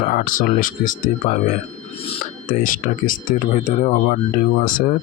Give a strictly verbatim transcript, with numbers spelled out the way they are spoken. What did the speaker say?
আটচল্লিশ কিস্তি পাবে। তেইশটা কিস্তির ভিতরে ওভার ডিউ আছে।